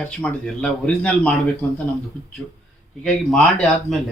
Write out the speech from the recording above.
ಖರ್ಚು ಮಾಡಿದ್ವಿ. ಎಲ್ಲ ಒರಿಜಿನಲ್ ಮಾಡಬೇಕು ಅಂತ ನಮ್ಮದು ಹುಚ್ಚು. ಹೀಗಾಗಿ ಮಾಡಿ ಆದಮೇಲೆ.